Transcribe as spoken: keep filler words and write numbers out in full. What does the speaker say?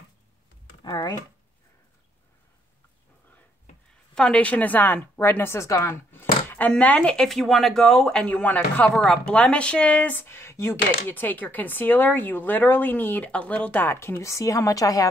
All right. Foundation is on. Redness is gone. And then if you wanna go and you wanna cover up blemishes, you get, you take your concealer, you literally need a little dot. Can you see how much I have?